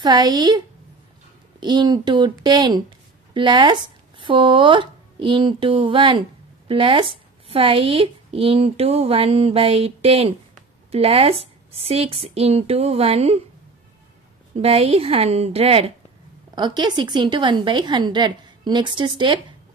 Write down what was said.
5 into 10 plus 4 into 1 plus 5 into 1 by 10 plus 6 into 1 by 100. Okay, 6 into 1 by 100. Next step,